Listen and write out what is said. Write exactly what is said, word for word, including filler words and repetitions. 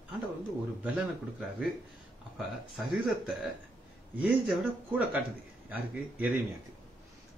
ஆண்டவர் வந்து ஒரு பலனை கொடுக்குறாரு. அப்ப சரீரத்தை ஏஜை விட கூட காட்டுது. யாருக்கு? எரேமியாக்கு.